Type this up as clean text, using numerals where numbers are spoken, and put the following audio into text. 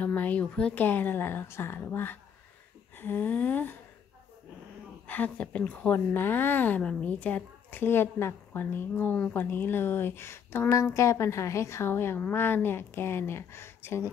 ทำไมอยู่เพื่อแกนั่นแหละรักษาหรือว่า ฮะ ถ้าเกิดเป็นคนนะแบบนี้จะเครียดหนักกว่านี้งงกว่านี้เลย ต้องนั่งแก้ปัญหาให้เขาอย่างมากเนี่ยแกเนี่ยฉัน